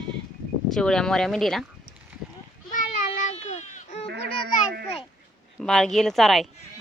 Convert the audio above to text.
चिवळ्या मोऱ्या मेंढीला. बाळ गेलं चराय.